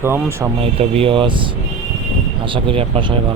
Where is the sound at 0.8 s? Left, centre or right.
Right.